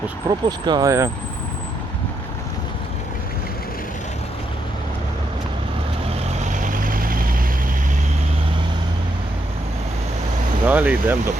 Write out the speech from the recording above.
Пропускає. Далі йдемо до